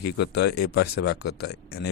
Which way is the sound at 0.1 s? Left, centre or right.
Left.